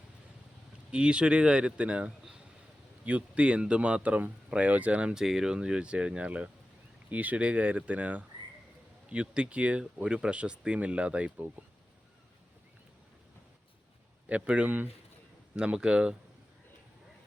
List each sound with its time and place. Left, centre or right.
0.9 s speech: centre
14.3 s speech: centre